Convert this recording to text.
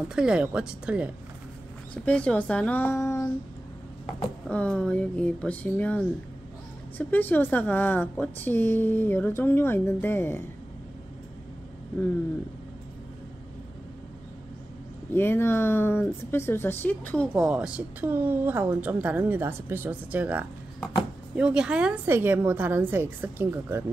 틀려요. 꽃이 틀려요. 스페시오사는 여기 보시면 스페시오사가 꽃이 여러 종류가 있는데 얘는 스페시오사 C2고 C2하고는 좀 다릅니다. 스페시오사 제가 여기 하얀색에 뭐 다른 색 섞인 거거든요.